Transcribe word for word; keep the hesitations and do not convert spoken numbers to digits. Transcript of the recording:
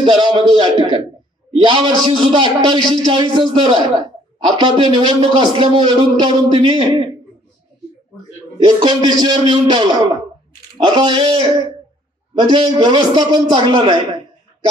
दरामध्ये या ठिकाणी. या वर्षी सुद्धा अठ्ठावीसशे चाळीसच दर आहे. आता ते निवडणूक असल्यामुळे ओढून ताडून तिने एकोणतीसशे वर नेऊन ठेवला. आता हे म्हणजे व्यवस्थापन चांगलं नाही.